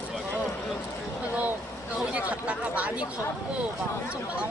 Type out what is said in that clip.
그래서 거기 갔다가 많이 걷고 막 엄청.